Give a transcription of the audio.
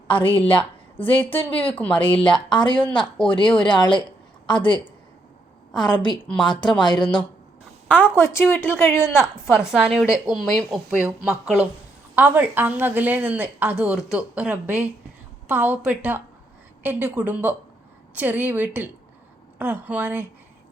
അറിയില്ല, ജെയ്ത്തൂൻ ബീവിക്കും അറിയില്ല. അറിയുന്ന ഒരേ ഒരാൾ അത് അറബി മാത്രമായിരുന്നു. ആ കൊച്ചു വീട്ടിൽ കഴിയുന്ന ഫർസാനയുടെ ഉമ്മയും ഉപ്പയും മക്കളും. അവൾ അങ്ങകലെ നിന്ന് അതോർത്തു, റബ്ബേ, പാവപ്പെട്ട എന്റെ കുടുംബം, ചെറിയ വീട്ടിൽ, റഹ്മാനെ.